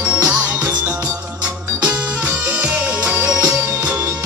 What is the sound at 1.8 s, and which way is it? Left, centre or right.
Music, right.